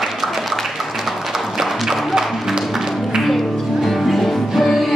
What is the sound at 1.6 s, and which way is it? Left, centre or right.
Music, centre.